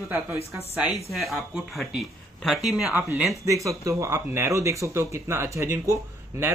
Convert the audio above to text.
बताता हूँ, इसका साइज है आपको 30 में आप लेंथ देख सकते हो, आप नैरो देख सकते हो कितना अच्छा है। जिनको नैरो।